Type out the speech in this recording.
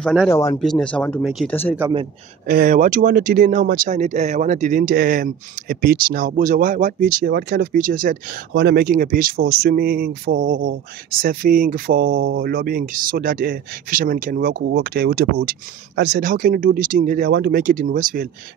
Another one business I want to make it. I said, government, what you want to do now, much I need, I want to didn't a beach now. Buze, what beach? What kind of beach? I said, I want to making a beach for swimming, for surfing, for lobbying, so that fishermen can work there with the boat. I said, how can you do this thing? I want to make it in Westville.